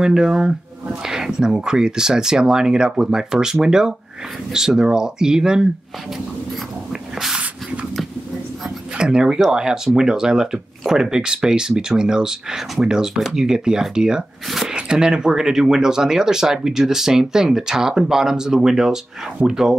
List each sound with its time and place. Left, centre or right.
0.0 s speech: centre
6.9 s snort: centre
8.9 s speech: centre